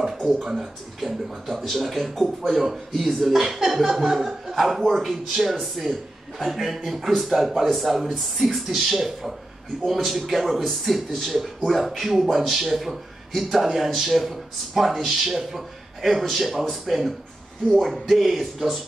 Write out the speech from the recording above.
Have coconut, it can be my top dish, and I can cook for you easily. Before you. I work in Chelsea and in Crystal Palace with 60 chefs. How much people can work with 60 chefs? We have Cuban chef, Italian chef, Spanish chef, every chef. I will spend 4 days just.